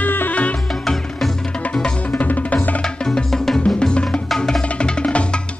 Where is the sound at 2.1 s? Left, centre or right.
Left.